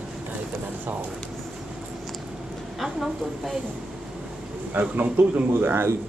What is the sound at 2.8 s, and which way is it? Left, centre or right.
Speech, centre.